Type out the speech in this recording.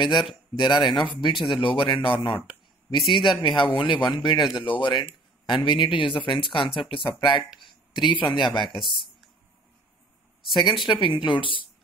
Whether there are enough beads at the lower end or not. We see that we have only one bead at the lower end and we need to use the French concept to subtract 3 from the abacus. Second step includes